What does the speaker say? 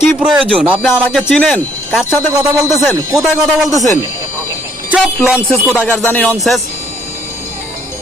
কি প্রয়োজন? আপনি আমাকে চিনেন? কার সাথে কথা বলতেছেন? কোথায় কথা বলতেছেন? চুপ, লনসেন্স কোথাকার জানি ননসেন্স।